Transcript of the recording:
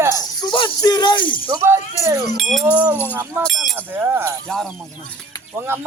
சுபத்திரை. சுபத்திரை. ஓ, உங்க அம்மா தானே அது? யார் அம்மா தானே? உங்க அம்மா.